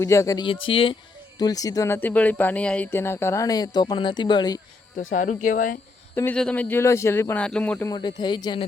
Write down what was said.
પૂજા કરીએ છીએ. તુલસી તો નથી બળી, પાણી આવી તેના કારણે તો પણ નથી બળી, તો સારું કહેવાય. તો મિત્રો, તમે જોઈ લો, શેરડી પણ આટલું મોટી મોટી થઈ છે અને.